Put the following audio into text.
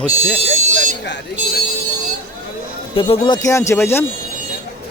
হচ্ছে। পেঁপেগুলো কে আনছে ভাইজান?